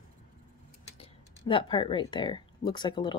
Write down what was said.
That part right there looks like a little